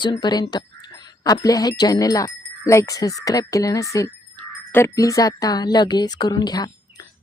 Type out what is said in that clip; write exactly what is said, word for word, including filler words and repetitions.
अजूनपर्यंत आपल्या ह्या चॅनलला लाईक, सबस्क्राईब केलं नसेल तर प्लीज आता लगेच करून घ्या.